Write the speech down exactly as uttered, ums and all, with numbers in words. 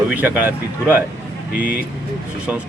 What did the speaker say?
भविष्यकाळातली धुरा आहे ही सुसंस्कृत.